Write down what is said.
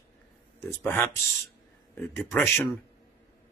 There's perhaps depression.